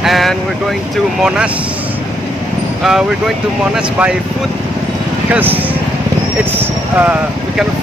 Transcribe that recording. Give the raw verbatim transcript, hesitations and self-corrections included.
And we're going to Monas. Uh, we're going to Monas by foot because it's uh, we cannot.